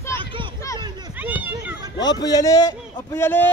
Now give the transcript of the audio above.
On peut y aller, on peut y aller.